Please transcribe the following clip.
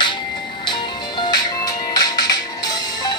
(no speech)